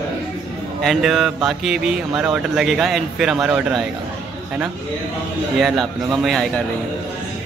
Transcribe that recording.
And बाकी भी हमारा ऑर्डर लगेगा एंड फिर हमारा ऑर्डर आएगा, है ना। ये है लापनो, मम्मी हाई कर रही हैं।